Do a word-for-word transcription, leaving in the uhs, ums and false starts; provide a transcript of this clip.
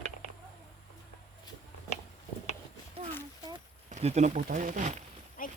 Dito na po tayo ito.